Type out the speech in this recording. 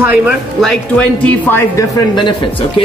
Timer, like 25 different benefits, okay?